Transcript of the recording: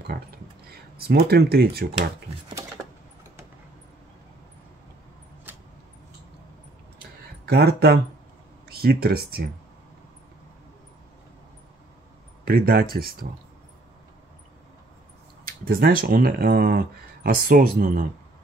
Карту. Смотрим третью карту. Карта хитрости, предательства. Ты знаешь, он осознанно.